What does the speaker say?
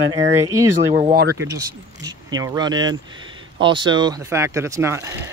An area easily where water could just, you know, run in. Also, the fact that it's not